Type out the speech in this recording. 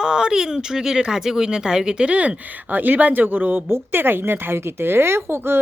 여린 줄기를 가지고 있는 다육이들은 일반적으로 목대가 있는 다육이들 혹은